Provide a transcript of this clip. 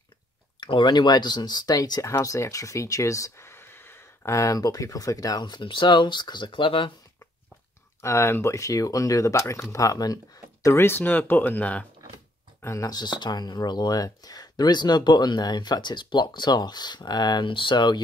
or anywhere. It doesn't state it has the extra features, but people figured it out for themselves because they're clever. But if you undo the battery compartment, there is no button there, and that's just trying to roll away. There is no button there. In fact, it's blocked off, so you